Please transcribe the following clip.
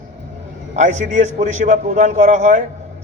ICDS পরিষেবা প্রদান করা হয়।